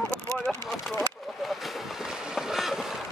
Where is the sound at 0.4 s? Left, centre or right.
Left.